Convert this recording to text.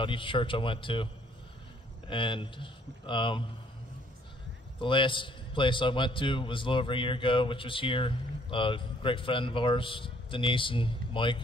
Each church I went to. And the last place I went to was a little over a year ago, which was here. A great friend of ours, Denise and Mike.